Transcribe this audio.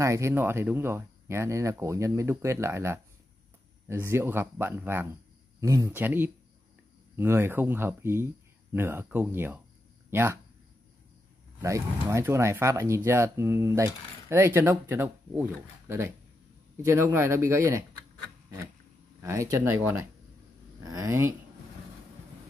Này thế nọ thì đúng rồi nhá. Nên là cổ nhân mới đúc kết lại là rượu gặp bạn vàng nghìn chén ít, người không hợp ý nửa câu nhiều nha. Đấy, nói chỗ này phát lại nhìn ra đây, đây chân ốc, chân ốc, ui dồi, đây đây, cái chân ốc này nó bị gãy rồi này. Đấy, chân này còn này. Đấy.